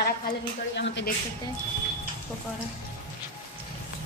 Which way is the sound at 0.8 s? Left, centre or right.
Left.